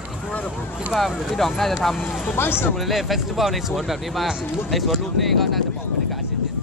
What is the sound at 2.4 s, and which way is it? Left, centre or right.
Speech, left.